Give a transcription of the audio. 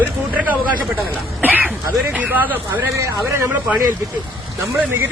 ഒരു കൂട്ടർക്ക് അവകാശപ്പെട്ടതല്ല, അതൊരു വിഭാഗം. അവരെ നമ്മൾ പണിയേൽപ്പിച്ചു. നമ്മൾ നികുതി.